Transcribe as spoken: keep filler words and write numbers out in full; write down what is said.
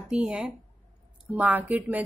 हैं मार्केट में।